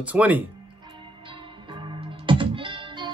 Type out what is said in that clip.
20.